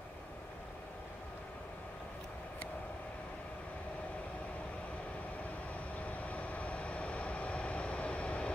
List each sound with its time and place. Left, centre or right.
6.0 s vehicle: left